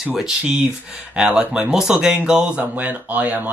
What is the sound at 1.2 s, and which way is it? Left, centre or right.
Speech, centre.